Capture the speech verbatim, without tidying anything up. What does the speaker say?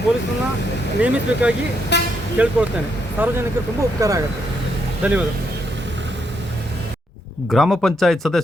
ಪೊಲೀಸರನ್ನ ನೇಮಿಸಬೇಕಾಗಿ ಕೇಳ್ಕೊಳ್ತೇನೆ. ಸಾರ್ವಜನಿಕರು ತುಂಬ ಉಪಕಾರ ಆಗುತ್ತೆ. ಧನ್ಯವಾದ. ಗ್ರಾಮ ಪಂಚಾಯತ್ ಸದಸ್ಯ.